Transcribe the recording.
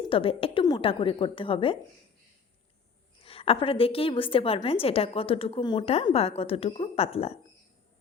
তবে একটু মোটা করে করতে হবে। আপনারা দেখেই বুঝতে পারবেন যে এটা কতটুকু মোটা বা কতটুকু পাতলা।